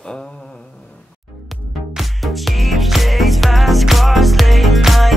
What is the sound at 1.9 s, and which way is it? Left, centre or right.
Music, centre.